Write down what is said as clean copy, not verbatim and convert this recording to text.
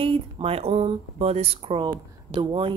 My own body scrub, the one.